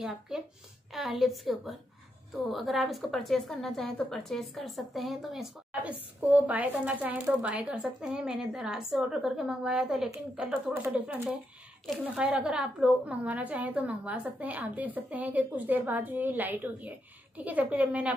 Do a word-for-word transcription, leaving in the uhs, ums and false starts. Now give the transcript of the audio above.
आपके लिप्स के ऊपर। तो अगर आप इसको परचेज़ करना चाहें तो परचेज़ कर सकते हैं। तो मैं इसको आप इसको बाय करना चाहें तो बाय कर सकते हैं। मैंने दराज से ऑर्डर करके मंगवाया था, लेकिन कलर थोड़ा सा डिफरेंट है, लेकिन खैर अगर आप लोग मंगवाना चाहें तो मंगवा सकते हैं। आप देख सकते हैं कि कुछ देर बाद जो ये लाइट हो गया है, ठीक है। जबकि जब मैंने।